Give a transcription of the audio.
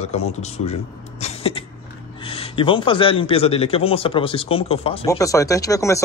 Com a mão tudo suja, né? E vamos fazer a limpeza dele aqui, eu vou mostrar pra vocês como que eu faço. Bom, pessoal, então a gente vai começar.